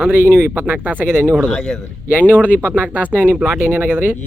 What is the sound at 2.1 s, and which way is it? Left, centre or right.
Speech, right.